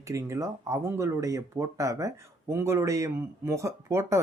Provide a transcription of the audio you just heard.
நினைக்கிறீங்களோ அவங்களுடைய போட்டோவை உங்களுடைய போட்டோ.